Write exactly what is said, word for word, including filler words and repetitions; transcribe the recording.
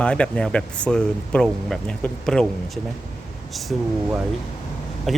ม้แบบแนวแบบเฟิร์นโปร่งแบบเนี้ยต้นโปร่งใช่ไหม สวย อันนี้